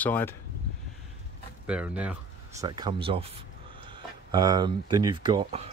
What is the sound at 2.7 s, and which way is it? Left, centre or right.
Speech, centre.